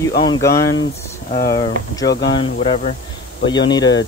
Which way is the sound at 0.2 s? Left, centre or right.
Centre.